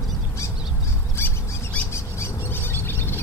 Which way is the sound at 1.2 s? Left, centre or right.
Left.